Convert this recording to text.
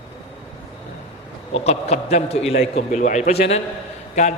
วะกัดกัดดัมตุอิลัยกุมบิลวะอีดเพราะฉะนั้นการ